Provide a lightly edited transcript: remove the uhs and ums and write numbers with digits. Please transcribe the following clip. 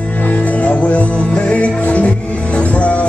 And I will make me proud.